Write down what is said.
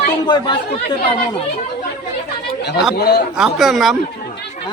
আতঙ্কয় বাস করতে পারবো না। আপনার নাম?